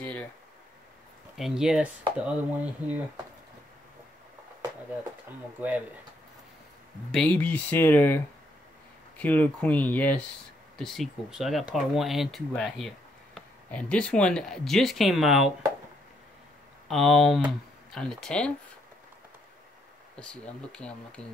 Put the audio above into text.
And yes, the other one in here, I'm gonna grab it. Babysitter Killer Queen, yes, the sequel. So I got part 1 and 2 right here. And this one just came out on the 10th. Let's see, I'm looking.